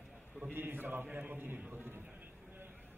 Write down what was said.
Continue, ça va bien, continue, continue.